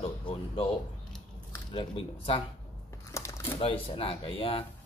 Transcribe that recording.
Đổi ổ nhiệt độ. Đây là cái bình đựng xăng. Ở đây sẽ là cái.